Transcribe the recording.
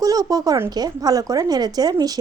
উপকরণকে ভালো করে নেড়েচেড়ে মিশিয়ে।